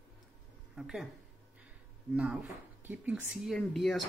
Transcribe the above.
Okay, now keeping C and D as